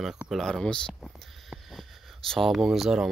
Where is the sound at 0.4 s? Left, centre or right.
Centre.